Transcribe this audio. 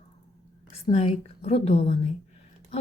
Снейк родований.